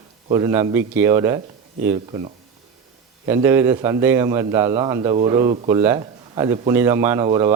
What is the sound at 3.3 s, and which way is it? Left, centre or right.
A man's voice, centre.